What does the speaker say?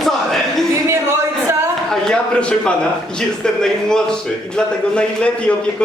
Wcale! W imię Ojca. A ja, proszę pana, jestem najmłodszy i dlatego najlepiej opiekuję.